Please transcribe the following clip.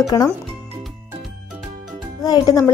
വെക്കണം. അതായിട്ട് നമ്മൾ